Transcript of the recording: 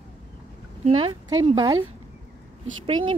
Na, kein Ball? Springen.